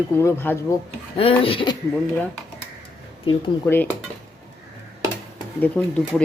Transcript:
কুমড়ো ভাজবো। বন্ধুরা, কীরকম করে দেখুন দুপুরে।